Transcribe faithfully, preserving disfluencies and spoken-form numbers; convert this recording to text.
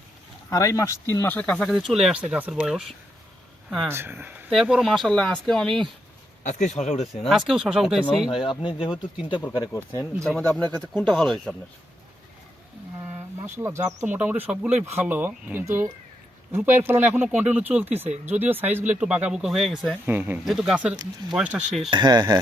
আড়াই মাস তিন মাসের কাছাকাছি চলে আসছে গাছের বয়স। হ্যাঁ, তারপরও মাশাল্লাহ আজকেও আমি আজকে শশা উঠেছে না? আজকেও শশা উঠেছি। আচ্ছা, মামুন ভাই, আপনি যেহেতু তিনটা প্রকারে করছেন, তার মধ্যে আপনার কাছে কোনটা ভালো হয়েছে আপনার? মাশাল্লাহ জাত তো মোটামুটি সবগুলোই ভালো, কিন্তু রূপাইয়ের ফলন এখনো কন্টিনিউ চলতেছে, যদিও সাইজগুলো একটু বাঁকাবুকা হয়ে গেছে যেহেতু গাছের বয়সটা শেষ। হ্যাঁ হ্যাঁ।